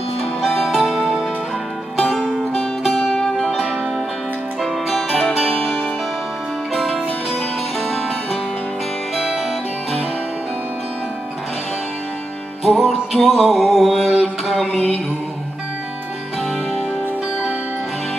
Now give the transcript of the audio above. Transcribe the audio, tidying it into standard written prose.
Por todo el camino.